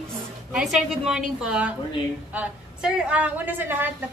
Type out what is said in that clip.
Hi sir, good morning po. Morning. Sir, una sa lahat,